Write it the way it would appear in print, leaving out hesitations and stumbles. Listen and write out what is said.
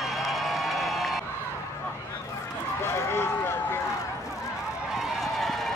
By Hayes, ball carrier.